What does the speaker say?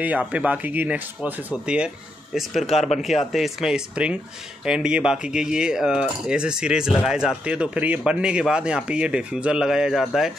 यहाँ पे बाकी की नेक्स्ट प्रोसेस होती है, इस प्रकार बन के आते हैं। इसमें स्प्रिंग एंड ये बाकी के ये ऐसे सीरीज लगाए जाते हैं। तो फिर ये बनने के बाद यहाँ पे ये डिफ्यूज़र लगाया जाता है।